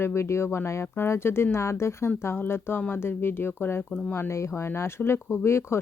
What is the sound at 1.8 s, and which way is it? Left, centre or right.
Speech, left.